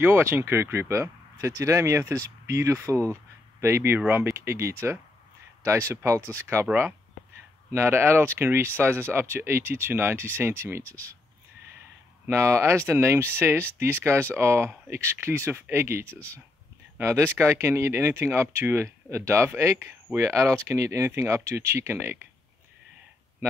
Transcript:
You're watching Karoo Creeper. So today I'm here with this beautiful baby rhombic egg eater, Dasypeltis scabra. Now the adults can reach sizes up to 80 to 90 centimeters. Now as the name says, these guys are exclusive egg eaters. Now this guy can eat anything up to a dove egg, where adults can eat anything up to a chicken egg.